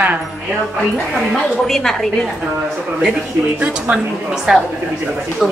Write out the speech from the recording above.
Rina, Rina, Rina, Rina. Jadi Kiko itu cuma bisa.